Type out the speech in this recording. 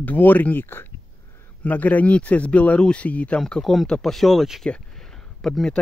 Дворник на границе с Белоруссией, там в каком-то поселочке, подметает.